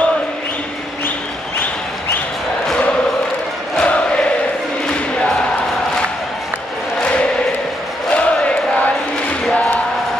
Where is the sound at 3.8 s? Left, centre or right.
Left.